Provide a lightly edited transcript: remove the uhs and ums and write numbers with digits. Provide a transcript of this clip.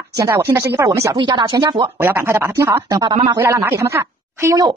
现在我拼的是一份我们小猪一家的全家福，我要赶快的把它拼好，等爸爸妈妈回来了拿给他们看。嘿呦呦。